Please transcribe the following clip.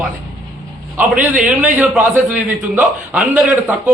అప్పుడు ఏది elimination process ఏదైతుందో అందరికంటే తక్కువ.